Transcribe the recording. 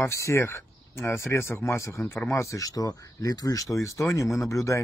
Во всех средствах массовой информации, что Литвы, что Эстонии, мы наблюдаем.